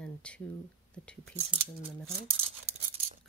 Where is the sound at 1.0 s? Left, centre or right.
Centre.